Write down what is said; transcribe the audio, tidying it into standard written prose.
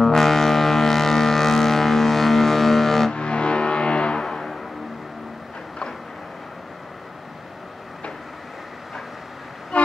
(no speech)